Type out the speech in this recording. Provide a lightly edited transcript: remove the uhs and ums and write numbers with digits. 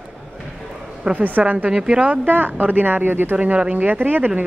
Professor Antonio Pirodda, ordinario di otorinolaringoiatria dell'Università.